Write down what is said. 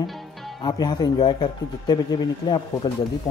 आप यहाँ से एंजॉय करके जितने बजे भी निकले आप होटल जल्दी पहुँच।